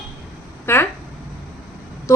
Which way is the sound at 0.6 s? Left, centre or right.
Left.